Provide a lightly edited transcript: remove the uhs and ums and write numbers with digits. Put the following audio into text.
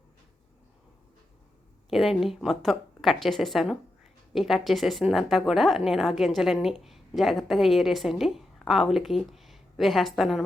ఇదండి మొత్తం కట్ చేసేసాను. ఈ కట్ చేసేసిందంతా కూడా నేను ఆ గింజలన్నీ జాగ్రత్తగా ఏరేసండి ఆవులకి వేసేస్తాను.